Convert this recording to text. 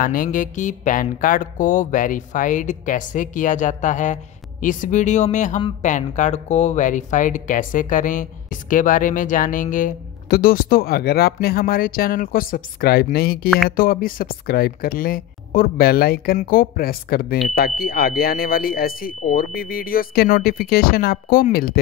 जानेंगे कि pan card को वेरीफाइड कैसे किया जाता है। इस वीडियो में हम पैन कार्ड को वेरीफाइड कैसे करें इसके बारे में जानेंगे। तो दोस्तों, अगर आपने हमारे चैनल को सब्सक्राइब नहीं किया है तो अभी सब्सक्राइब कर लें और बेल आइकन को प्रेस कर दें ताकि आगे आने वाली ऐसी और भी वीडियोस के नोटिफिकेशन आपको मिलते।